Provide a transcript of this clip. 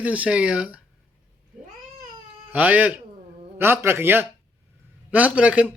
Sen ya? Hayır. Rahat bırakın ya. Rahat bırakın.